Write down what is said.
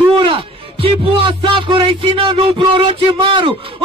Dura, tipo a Sakura ensinando o Orochimaru.